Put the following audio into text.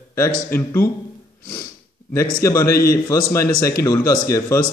X into next क्या बन रहा है, ये first minus second whole का स्क्वायर, फर्स्ट।